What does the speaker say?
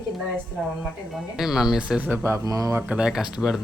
కింద వేస్తున్నాను అనమాట. ఇదిగోండి. మా మిస్సెస్ పాపం ఒక్కదే కష్టపడుతుంది.